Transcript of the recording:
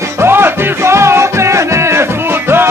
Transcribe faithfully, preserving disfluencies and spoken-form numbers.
Oti zotene.